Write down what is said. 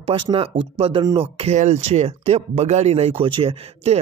કપાસના ઉત્પાદનનો ખેલ છે તે બગાડી નાખ્યો છે. તે.